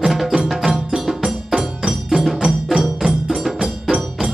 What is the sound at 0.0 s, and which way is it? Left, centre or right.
Music, centre.